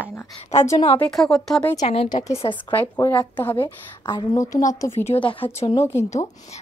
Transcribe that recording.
না, তার জন্য অপেক্ষা করতে হবে, চ্যানেলটাকে সাবস্ক্রাইব করে রাখতে হবে। আর নতুনত্ব ভিডিও দেখার জন্য কিন্তু।